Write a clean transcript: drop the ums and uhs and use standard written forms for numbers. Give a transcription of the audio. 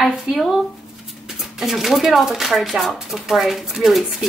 I feel, and we'll get all the cards out before I really speak.